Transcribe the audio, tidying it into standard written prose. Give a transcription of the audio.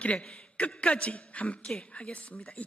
길에 끝까지 함께 하겠습니다.